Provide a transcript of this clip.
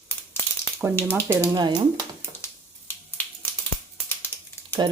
கொஞ்சமாக பெருங்காயம்.